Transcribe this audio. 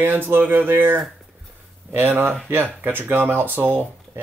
Vans logo there. And yeah, got your gum outsole.